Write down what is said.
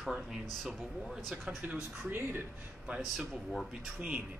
Currently in civil war. It's a country that was created by a civil war between